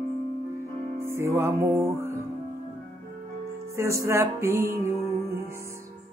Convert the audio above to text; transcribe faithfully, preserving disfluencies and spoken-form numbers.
Seu amor, seus trapinhos.